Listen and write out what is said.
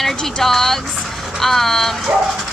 Energy dogs.